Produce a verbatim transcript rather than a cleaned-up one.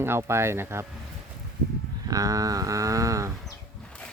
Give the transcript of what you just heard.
เอาไปนะครับ อ่าอ่า